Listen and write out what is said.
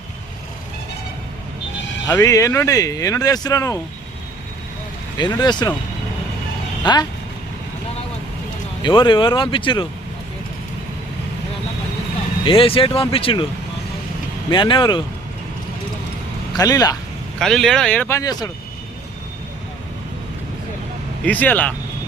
అవి ఏ నుండి తెస్తున్నావు నువ్వు? ఏ నుండి తెస్తున్నావు? ఆ? ఎవరు పంపించారు? ఏ సేటు పంపించిండు? మీ అన్న ఎవరు? ఖలీలా? ఖలీల్ ఏడ పని చేస్తాడు? ఈసీఎలా?